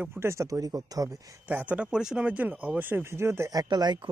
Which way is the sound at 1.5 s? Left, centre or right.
Right.